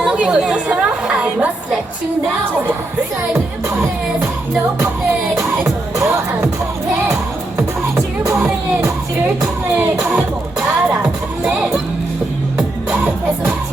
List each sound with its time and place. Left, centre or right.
0.0 s a woman's voice: centre
9.7 s music: right